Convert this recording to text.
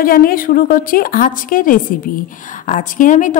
জানিয়ে শুরু করছি আজকের রেসিপি। আজকে আমি